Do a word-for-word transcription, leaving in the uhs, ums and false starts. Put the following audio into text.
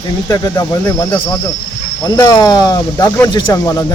మేము ఇంత పెద్ద వంద వంద సంవత్సరం వంద డాక్యుమెంట్స్ ఇచ్చాము వాళ్ళందరికీ.